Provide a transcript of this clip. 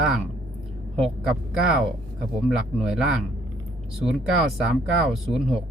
ล่าง 6 กับ 9 ครับผมหลักหน่วยล่าง 09 39 06